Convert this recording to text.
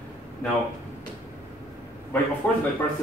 Now, of course, by